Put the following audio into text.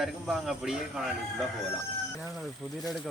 இருக்கும். வாங்க அப்படியே காணொலிக்குள்ள போகலாம். நாங்கள் புதிரெடுக்க.